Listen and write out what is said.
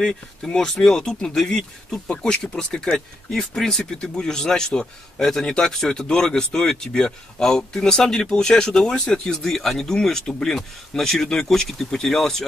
Ты можешь смело тут надавить, тут по кочке проскакать. И, в принципе, ты будешь знать, что это не так все это дорого стоит тебе. А ты на самом деле получаешь удовольствие от езды, а не думаешь, что, блин, на очередной кочке ты потерял.